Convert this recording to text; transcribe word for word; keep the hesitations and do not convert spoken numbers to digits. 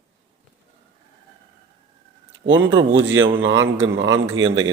ஒன்று பூஜ்ஜியம் நான்கு நான்கு என்ற.